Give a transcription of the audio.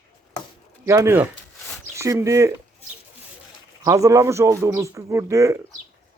Yanıyor. Şimdi hazırlamış olduğumuz kükürdü.